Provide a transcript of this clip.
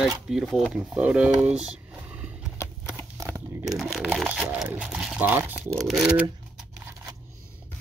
Beautiful looking photos. You get an oversized box loader.